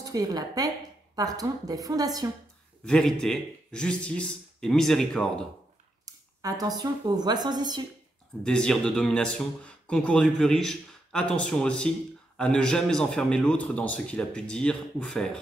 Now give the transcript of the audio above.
Construire la paix, partons des fondations. Vérité, justice et miséricorde. Attention aux voies sans issue. Désir de domination, concours du plus riche, attention aussi à ne jamais enfermer l'autre dans ce qu'il a pu dire ou faire.